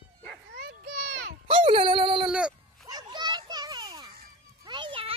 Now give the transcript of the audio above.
لا لا لا لا لا.